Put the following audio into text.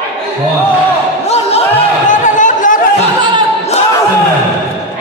1. 7.